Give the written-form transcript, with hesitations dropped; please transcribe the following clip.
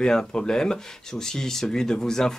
Un problème, c'est aussi celui de vous informer.